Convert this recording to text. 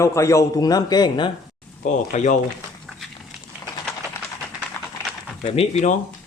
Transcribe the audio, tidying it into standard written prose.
เราเขย่าถุงน้ำแกงนะ ก็เขย่า แบบนี้พี่น้อง